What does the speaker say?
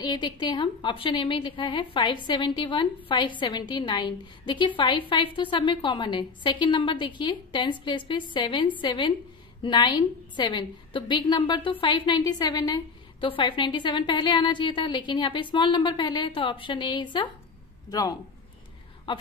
ए देखते हैं हम। ऑप्शन ए में लिखा है 571, 579। देखिए 5 5 तो सब में कॉमन है। सेकंड नंबर देखिए टेंस प्लेस पे 7 7 9 7, तो बिग नंबर तो 597 है, तो 597 पहले आना चाहिए था, लेकिन यहाँ पे स्मॉल नंबर पहले है, तो option A is a wrong.